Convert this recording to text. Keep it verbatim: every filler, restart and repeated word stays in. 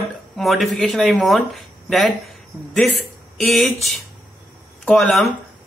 Modification I want that this age column.